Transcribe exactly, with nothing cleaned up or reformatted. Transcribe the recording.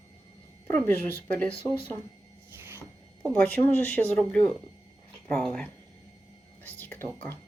Пробіжусь пилісосом. Побачу, може, ще зроблю вправи з Тіктока.